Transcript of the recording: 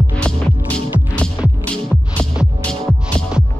(no speech)